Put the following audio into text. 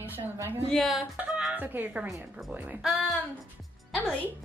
You show the back of it? Yeah. It's okay, you're covering it in purple anyway. Emily.